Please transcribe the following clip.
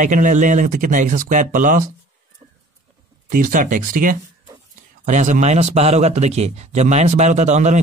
Bracket में ले लेंगे तो कितना x square plus 63x, ठीक है। और यहाँ से माइनस बाहर होगा तो देखिए जब माइनस बाहर होता है तो अंदर में।